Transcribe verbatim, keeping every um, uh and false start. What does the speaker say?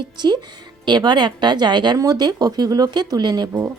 নিচ্ছি। এবার একটা জায়গার মধ্যে কফিগুলোকে তুলে নেব।